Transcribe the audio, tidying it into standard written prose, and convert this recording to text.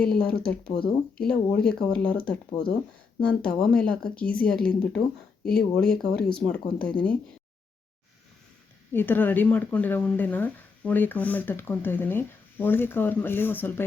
ಎಲ್ಲಾರು ತಟ್ಬೋದು, ಇಲ್ಲ ಹೋಳಿಗೆ ಕವರ್ಲಾರು ತಟ್ಬೋದು. ನಾನು ತವಾ ಮೇಲೆ ಹಾಕೋಕ್ಕೆ ಈಸಿ ಆಗಲಿ ಅಂದ್ಬಿಟ್ಟು ಇಲ್ಲಿ ಹೋಳಿಗೆ ಕವರ್ ಯೂಸ್ ಮಾಡ್ಕೊತಾ ಇದ್ದೀನಿ. ಈ ಥರ ರೆಡಿ ಮಾಡ್ಕೊಂಡಿರೋ ಉಂಡೆನ ಹೋಳಿಗೆ ಕವರ್ ಮೇಲೆ ತಟ್ಕೊತಾ ಇದ್ದೀನಿ. ಹೋಳಿಗೆ ಕವರ್ ಮೇಲೆ ಸ್ವಲ್ಪ.